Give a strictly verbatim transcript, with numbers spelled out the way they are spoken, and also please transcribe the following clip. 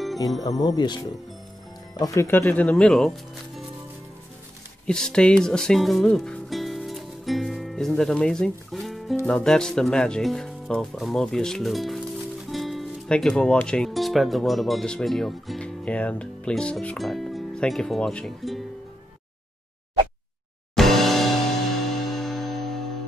In a Mobius loop. After you cut it in the middle, it stays a single loop. Isn't that amazing? Now that's the magic of a Mobius loop. Thank you for watching. Spread the word about this video and please subscribe. Thank you for watching.